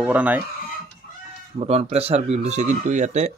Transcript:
পৰা নাই। বৰ্তমান প্ৰেছাৰ বিল্ড হৈছে, কিন্তু ইয়াতে।